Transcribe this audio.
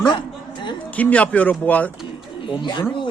Kim yapıyor o boğa omuzunu?